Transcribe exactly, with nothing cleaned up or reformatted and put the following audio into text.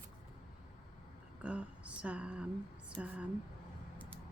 แล้วก็สาม สาม